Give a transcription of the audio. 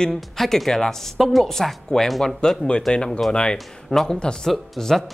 Hay kể cả là tốc độ sạc của em OnePlus 10T 5G này nó cũng thật sự rất.